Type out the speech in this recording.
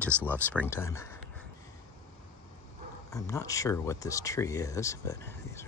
Just love springtime. I'm not sure what this tree is, but these